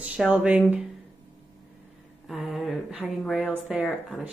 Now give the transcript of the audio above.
Shelving, hanging rails there, and a